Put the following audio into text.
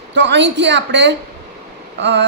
તો અહીંથી આપણે.